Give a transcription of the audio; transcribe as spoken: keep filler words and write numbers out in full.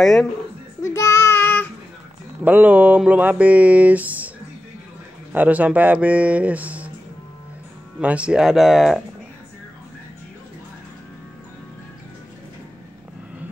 Udah. Belum, belum habis. Harus sampai habis. Masih ada.